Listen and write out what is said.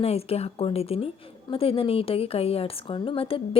ಇದಕ್ಕೆ ಹಾಕ್ಕೊಂಡಿದ್ದೀನಿ. ಮತ್ತು ಇದನ್ನ ನೀಟಾಗಿ ಕೈ ಆಡಿಸ್ಕೊಂಡು ಮತ್ತು.